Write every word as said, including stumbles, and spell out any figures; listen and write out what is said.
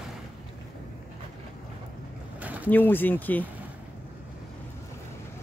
Не узенький.